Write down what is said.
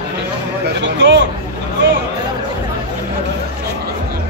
دكتور.